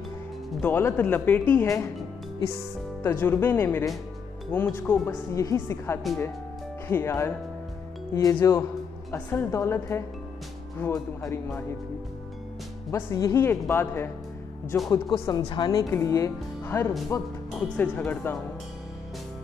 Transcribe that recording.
दौलत लपेटी है इस तजुर्बे ने मेरे, वो मुझको बस यही सिखाती है कि यार ये जो असल दौलत है वो तुम्हारी माँ ही थी। बस यही एक बात है जो खुद को समझाने के लिए हर वक्त खुद से झगड़ता हूँ।